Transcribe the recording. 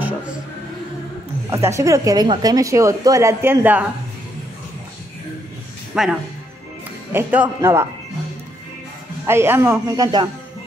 O sea, yo creo que vengo acá y me llevo toda la tienda. Bueno, esto no va. Ay, amo, me encanta.